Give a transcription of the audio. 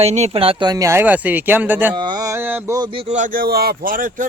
નહીં, પણ આ તો અમે આવ્યા છે. કેમ દાદા? હા, બહુ બીક લાગે આ ફોરેસ્ટર.